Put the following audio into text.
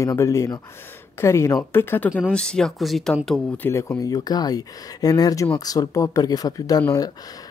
Bellino. Carino, peccato che non sia così tanto utile come Yokai. Energy Max Soul Popper che fa più danno.